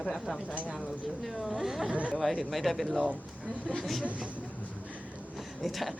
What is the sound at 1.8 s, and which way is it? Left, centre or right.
Speech, right.